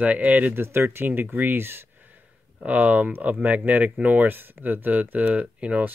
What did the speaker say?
I added the 13 degrees of magnetic north, the you know.